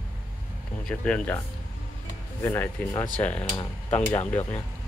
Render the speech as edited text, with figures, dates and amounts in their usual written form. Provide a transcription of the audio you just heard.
Cũng rất đơn giản. Cái này thì nó sẽ tăng giảm được nha.